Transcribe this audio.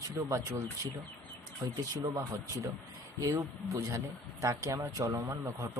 বা চলছিল, হইতেছিল বা হচ্ছিল, এরূপ বোঝালে তাকে আমরা চলমান বা।